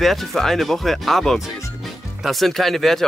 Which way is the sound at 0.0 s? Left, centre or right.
Centre.